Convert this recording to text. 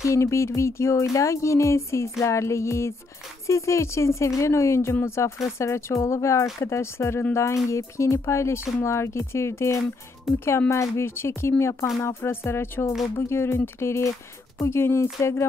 Yeni bir videoyla yine sizlerleyiz. Sizler için sevilen oyuncumuz Afra Saraçoğlu ve arkadaşlarından yepyeni paylaşımlar getirdim. Mükemmel bir çekim yapan Afra Saraçoğlu bu görüntüleri bugün Instagram